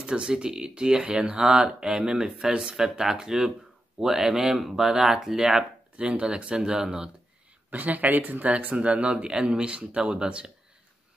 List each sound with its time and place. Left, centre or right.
0.0 s speech: right
5.9 s speech: right
7.7 s speech: right
9.1 s speech: centre